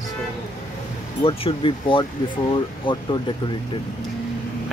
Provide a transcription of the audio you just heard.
So, what should be bought before auto decorated?